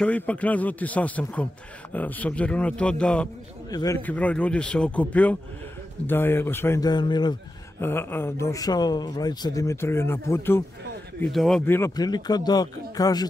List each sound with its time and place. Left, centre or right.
0.0 s a man's voice: centre